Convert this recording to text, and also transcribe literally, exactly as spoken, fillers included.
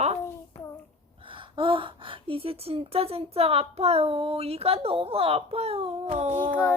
이거. 아, 이제 진짜 진짜 아파요. 이가 너무 아파요. 이거.